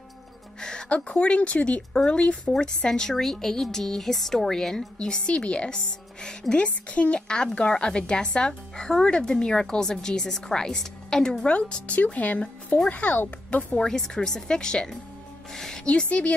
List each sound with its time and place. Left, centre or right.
0.6 s music: centre
0.8 s speech: left
7.2 s speech: centre
11.9 s speech: left
13.7 s speech: centre
15.9 s speech: left